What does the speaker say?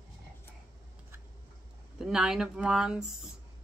The Nine of Wands.